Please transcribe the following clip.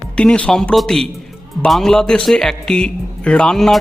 তিনি সম্প্রতি বাংলাদেশে একটি রান্নার